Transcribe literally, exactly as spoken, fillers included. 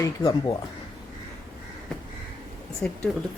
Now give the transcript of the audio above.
കഴിക്കാൻ പോവാം. സെറ്റ്.